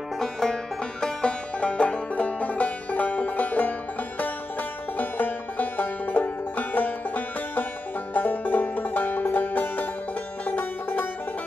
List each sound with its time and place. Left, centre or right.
0.2 s music: centre
1.0 s music: left